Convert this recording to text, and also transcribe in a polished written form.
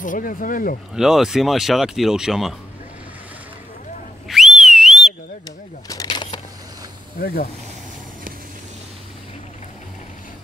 רגע, נסמן לו. לא, שימה, שרקתי לו, הוא שמע. רגע, רגע, רגע. רגע.